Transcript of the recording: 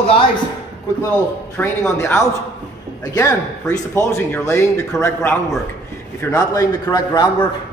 Guys, quick little training on the out. Again, presupposing you're laying the correct groundwork. If you're not laying the correct groundwork,